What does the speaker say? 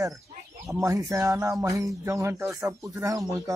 अब मही सयाना, मही जौन है तो सब कुछ रहा, मोई का।